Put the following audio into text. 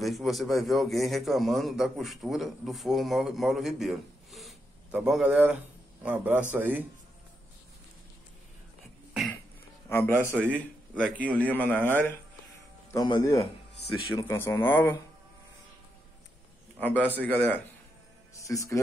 Vez que você vai ver alguém reclamando da costura do forro Mauro Ribeiro. Tá bom, galera? Um abraço aí. Um abraço aí. Lequinho Lima na área. Tamo ali, ó, assistindo Canção Nova. Um abraço aí, galera. Se inscreva.